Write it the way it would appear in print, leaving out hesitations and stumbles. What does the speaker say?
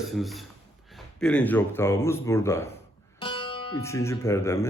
Birinci oktavımız burada. Üçüncü perdemiz.